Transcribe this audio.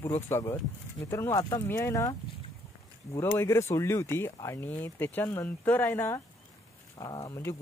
पूर्वक स्वागत. मित्रांनो, आता मी आहे ना गुरं वगैरे सोडली होती आणि त्याच्यानंतर आहे ना म्हणजे.